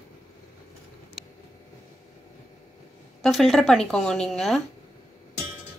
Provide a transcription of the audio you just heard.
இப்போ ஃபில்டர் பண்ணிக்கோங்க நீங்கள்.